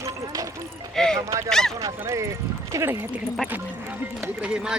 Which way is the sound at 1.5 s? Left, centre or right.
Centre.